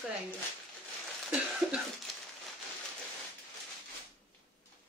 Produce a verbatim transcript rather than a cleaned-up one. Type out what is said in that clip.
कराएंगे।